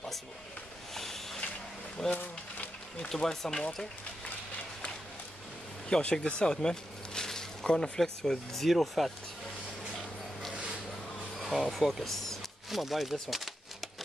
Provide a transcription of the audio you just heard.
Possible. Well, need to buy some water. Yo, check this out, man. Cornflakes with zero fat. Oh, focus. I'm gonna buy this one.